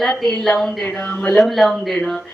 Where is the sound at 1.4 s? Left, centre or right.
Centre.